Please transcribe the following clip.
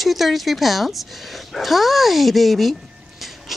233 pounds. Hi, baby.